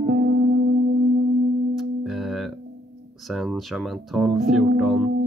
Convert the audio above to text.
Sen kör man 12, 14.